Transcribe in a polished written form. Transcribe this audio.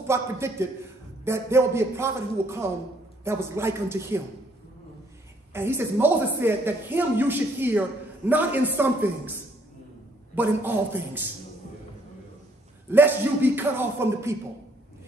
Predicted that there will be a prophet who will come that was like unto him. And he says, Moses said that him you should hear, not in some things, but in all things, lest you be cut off from the people.